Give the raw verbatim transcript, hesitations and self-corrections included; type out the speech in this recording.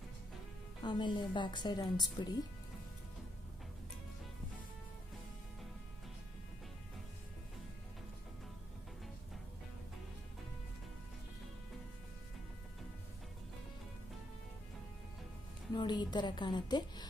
ಆಮೇಲೆ back side ಅಂಟಿಸ್ಬಿಡಿ. ನೋಡಿ, ಈ ಥರ ಕಾಣುತ್ತೆ.